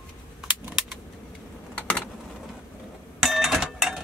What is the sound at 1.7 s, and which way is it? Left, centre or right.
Typing, centre.